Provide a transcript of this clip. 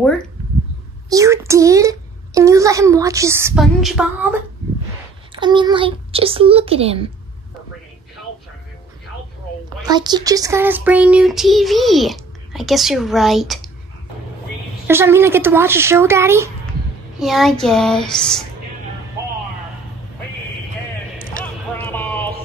You did? And you let him watch his SpongeBob? I mean, like, just look at him. Like, he just got his brand new TV. I guess you're right. Does that mean I get to watch a show, Daddy? Yeah, I guess.